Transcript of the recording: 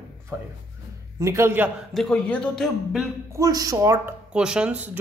5 निकल गया। देखो ये तो थे बिल्कुल शॉर्ट क्वेश्चंस।